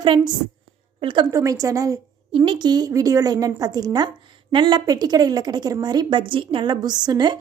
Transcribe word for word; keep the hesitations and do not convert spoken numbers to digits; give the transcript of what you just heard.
Friends, welcome to my channel. இன்றைக்கி வீடியோவில் என்னென்னு பார்த்தீங்கன்னா, நல்லா பெட்டிக்கடையில் கிடைக்கிற மாதிரி பஜ்ஜி நல்லா புஸ்ஸுன்னு.